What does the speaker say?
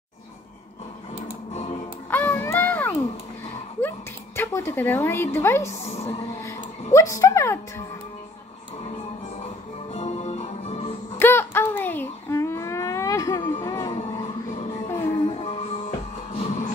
Oh no! What the device? What's the matter? Go away!